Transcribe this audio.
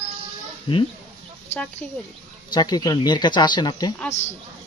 হুম? চাকরি করি। চাকরি করেন, মেয়ের কাছে আসেন আপনি? আসি।